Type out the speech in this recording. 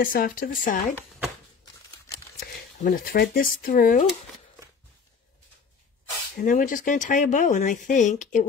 This off to the side. I'm going to thread this through, and then we're just going to tie a bow, and I think it